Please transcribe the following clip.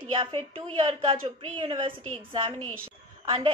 या फिर 2 ईयर का जो pre university examination under.